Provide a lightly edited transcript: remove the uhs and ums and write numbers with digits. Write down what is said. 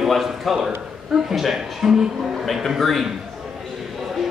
Lights with color will change. Make them green.